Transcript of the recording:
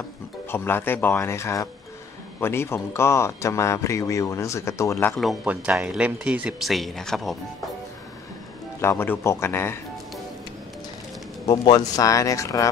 ผมลาเต้บอยนะครับ วันนี้ผมก็จะมาพรีวิวหนังสือการ์ตูนรักลวงป่วนใจเล่มที่ 14 นะครับผม เรามาดูปกกันนะ บนซ้ายนะครับ